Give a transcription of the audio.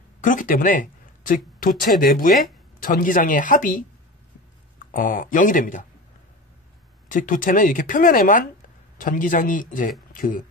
그렇기 때문에 즉 도체 내부의 전기장의 합이 0이 됩니다. 즉 도체는 이렇게 표면에만 전기장이 이제 그